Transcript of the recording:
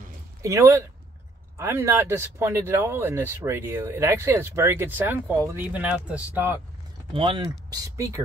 And you know what? I'm not disappointed at all in this radio. It actually has very good sound quality, even out the stock one speaker.